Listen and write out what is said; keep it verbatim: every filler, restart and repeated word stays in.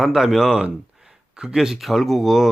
한다면 그것이 결국은.